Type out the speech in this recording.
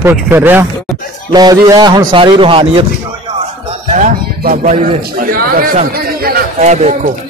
پچھ پھر رہیا۔ لو جی، ایہہ ہن ساری روحانیت ہے، بابا جی دے درشن، ایہہ دیکھو۔